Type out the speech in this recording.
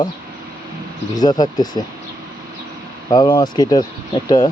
ভিজা থাকতেছে। ভাবলাম আজকে এটার একটা।